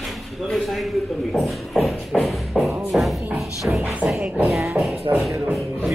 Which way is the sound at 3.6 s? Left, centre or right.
Right.